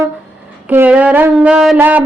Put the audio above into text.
खेळ रंगला.